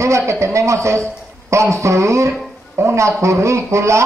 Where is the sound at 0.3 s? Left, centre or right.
Right.